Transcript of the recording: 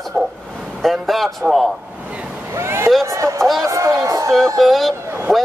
And that's wrong. It's the testing, stupid.